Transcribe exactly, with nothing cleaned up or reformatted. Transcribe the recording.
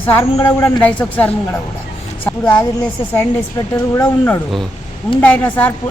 Sir ముంగడ కూడా అన్నాడు, ఐసోక్ సార్ ముంగడ కూడా. ఇప్పుడు హాజరు లేస్తే సైన్ ఇన్స్పెక్టర్ కూడా ఉన్నాడు. ఉండి ఆయన సార్.